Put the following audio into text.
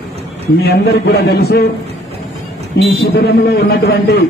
మీ అందరికి కూడా తెలుసు, ఈ శిబిరంలో ఉన్నటువంటి.